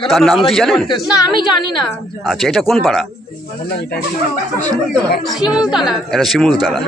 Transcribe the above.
তার নাম কি জানেন? না, আমি জানি না। আচ্ছা, এটা কোন পাড়া? শিমুলতলা। এটা শিমুলতলা।